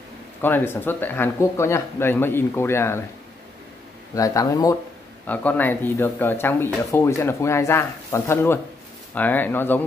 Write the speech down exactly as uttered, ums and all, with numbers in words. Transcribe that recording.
Con này được sản xuất tại Hàn Quốc các nhá. Đây, made in Korea này. Dài tám mươi mốt. À, con này thì được uh, trang bị phôi sẽ là phôi hai da toàn thân luôn. Đấy, nó giống.